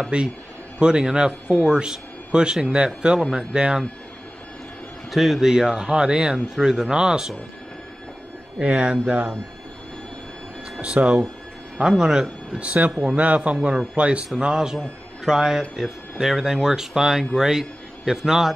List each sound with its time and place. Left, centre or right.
0.1 s a man's voice: right
5.1 s speech: centre
5.5 s speech: centre
8.5 s a man's voice: right
10.8 s a man's voice: right
12.0 s speech: centre
12.5 s a man's voice: right; by 18.5 s centre